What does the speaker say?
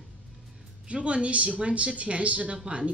如果你喜欢吃甜食的话，你。